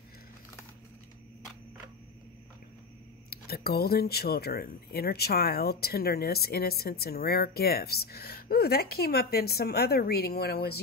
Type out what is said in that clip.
The Golden Children, inner child, tenderness, innocence, and rare gifts. Ooh, that came up in some other reading when I was